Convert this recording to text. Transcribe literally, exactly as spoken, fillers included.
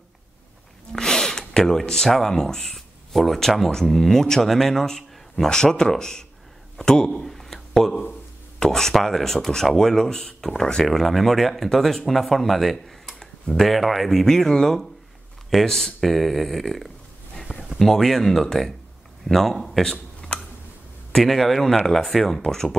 Que lo echábamos o lo echamos mucho de menos nosotros, tú, o tus padres o tus abuelos, tú recibes la memoria. Entonces una forma de, de revivirlo es eh, moviéndote, ¿no? Es, tiene que haber una relación, por supuesto.